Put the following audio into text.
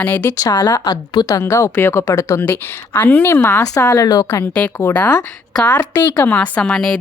అనేది చాలా అద్భుతంగా ఉపయోగపడుతుంది. అన్ని మాసాలలో కంటే కూడా కార్తీక మాసం అనేది.